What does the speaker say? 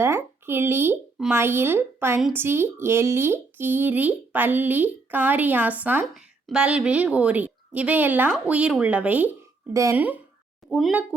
கிளி, மயில், பன்றி, எலி, கீரி, பல்லி, காரியாசான், வல்வில் ஓரி இவையெல்லாம் உயிர் உள்ளவை. தென் உண்ண.